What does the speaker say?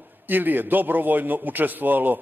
ili je dobrovoljno učestvovalo.